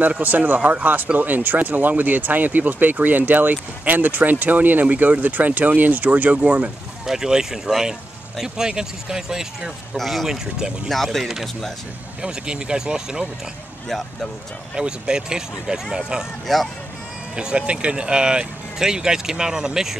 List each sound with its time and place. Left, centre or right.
0.5 s speech: right
7.1 s speech: centre
9.9 s speech: centre
10.2 s speech: centre
10.9 s speech: centre
12.2 s speech: centre
14.8 s speech: centre
16.5 s speech: centre
17.4 s speech: centre